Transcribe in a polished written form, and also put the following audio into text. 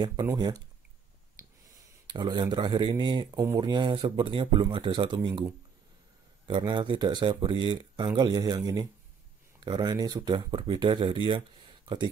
Ya, penuh ya. Kalau yang terakhir ini umurnya sepertinya belum ada satu minggu, karena tidak saya beri tanggal ya yang ini, karena ini sudah berbeda dari yang ketiga.